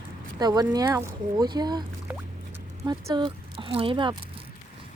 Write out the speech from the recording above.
แต่วันเนี้ยโอ้โหเยอะ มาเจอหอยแบบ